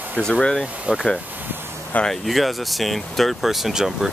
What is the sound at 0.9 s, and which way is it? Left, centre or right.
Speech, centre.